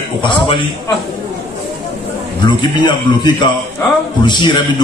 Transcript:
U ka sabali, duloki bi ɲa duloki kan, kulusi yɛrɛ bi don.